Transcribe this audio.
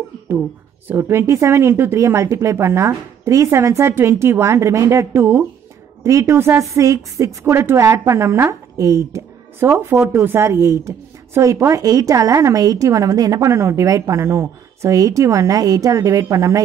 2. So 27 into 3 multiply பண்ணால் 3 sevens are 21, remainder 2, 3 twos are 6, 6 கூட 2 add பண்ணோம்னா 8. So 4 twos are 8. So இப்போ 8ஆல் நம்ம 81 வந்து என்ன பண்ணணும்? டிவைட் பண்ணணும். ஸோ 81 8ஆல் டிவைட் பண்ணோம்னா.